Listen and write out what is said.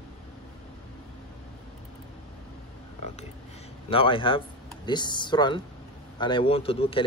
Okay, now I have this run and I want to do